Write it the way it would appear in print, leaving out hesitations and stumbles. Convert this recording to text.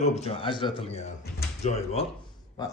Uchun ajratilgan joy bor. Va.